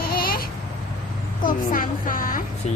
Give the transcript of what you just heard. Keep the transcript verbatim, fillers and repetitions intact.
กบสามขา สี